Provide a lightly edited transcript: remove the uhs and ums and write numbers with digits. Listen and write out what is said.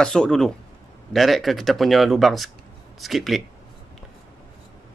Masuk dulu direct ke kita punya lubang skid plate.